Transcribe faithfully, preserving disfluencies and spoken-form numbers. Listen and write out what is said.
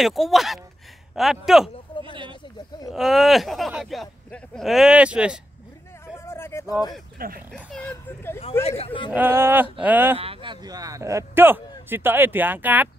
Ya kuat. Aduh. Eh. Wis wis. Eh, eh. Aduh, sitoke diangkat.